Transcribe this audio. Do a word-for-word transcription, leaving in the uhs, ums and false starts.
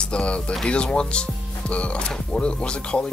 The, the Adidas ones, the I think what is, what is it called?